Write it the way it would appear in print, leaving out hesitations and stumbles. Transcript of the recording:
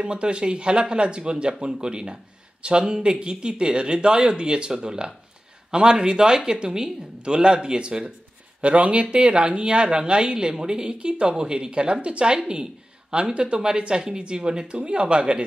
মতো সেই হেলাফেলা জীবনযাপন করি না। ছন্দে গীতিতে হৃদয় দিয়েছ দোলা, আমার হৃদয়কে তুমি দোলা দিয়েছ। রঙেতে রাঙিয়া রাঙাইলে মোরে, এই কি তব হেরি খেলা। আমি তো চাইনি, আমি তো তোমারে চাহিনি জীবনে, তুমি অবাগারে।